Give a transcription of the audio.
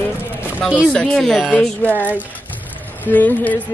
My little sexy He's being a ass. big bag. And then here's